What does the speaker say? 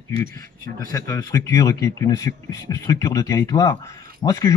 De cette structure qui est une structure de territoire. Moi, ce que je